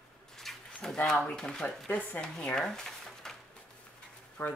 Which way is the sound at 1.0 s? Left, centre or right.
Centre.